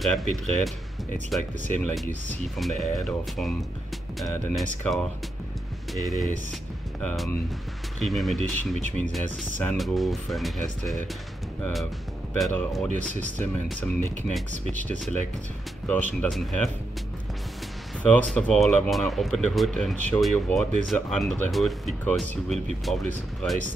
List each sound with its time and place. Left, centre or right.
0.0 s speech: centre
5.9 s speech: centre
8.0 s speech: centre
12.4 s speech: centre
14.6 s speech: right
15.9 s speech: centre
18.0 s speech: centre